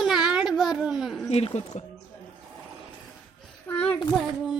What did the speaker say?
Add ಬರೋಣ. ಇಲ್ಲಿ ಕೂತ್ಕೋ. ಆಡ್ ಬರೋಣ.